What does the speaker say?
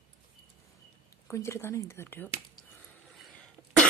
Kuwi ceritane ndi to, Dok?